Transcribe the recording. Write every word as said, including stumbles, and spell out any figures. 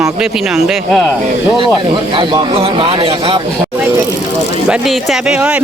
อกเด้อพี่น้องเด้อ เออโลด บอกว่าให้มาเนี่ยครับ บัดดีจ้าแม่อ้อย